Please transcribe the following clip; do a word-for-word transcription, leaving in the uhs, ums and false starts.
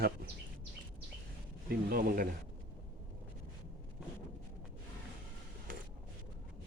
ครับ ซิมลองมันกันนะ